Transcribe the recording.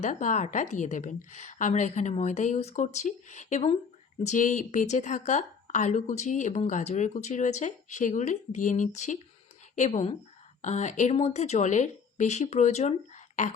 বা আটা দিয়ে দেবেন। আমরা এখানে ময়দা ইউজ করছি এবং যেই বেঁচে থাকা আলু কুচি এবং গাজরের কুচি রয়েছে সেগুলি দিয়ে নিচ্ছি এবং এর মধ্যে জলের বেশি প্রয়োজন।